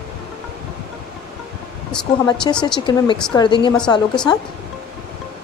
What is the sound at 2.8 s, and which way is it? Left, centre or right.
Speech, centre.